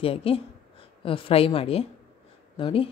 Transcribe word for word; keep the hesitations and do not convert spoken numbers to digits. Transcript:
ರೀತಿಯಾಗಿ ಫ್ರೈ ಮಾಡಿ ನೋಡಿ.